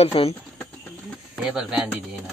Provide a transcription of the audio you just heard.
Fan. Table fan ಇದೆ.